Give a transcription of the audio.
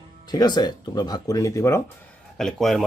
ঠিক আছে, তোমরা ভাগ করে নিতে পারো। তাহলে কয়ের।